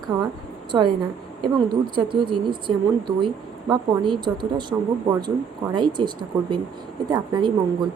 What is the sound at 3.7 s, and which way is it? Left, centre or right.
A woman's voice, centre.